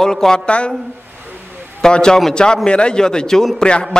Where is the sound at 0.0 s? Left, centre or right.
Centre.